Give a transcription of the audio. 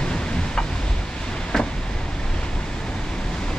(no speech)